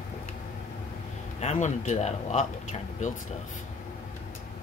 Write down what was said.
And I'm going to do that a lot while trying to build stuff.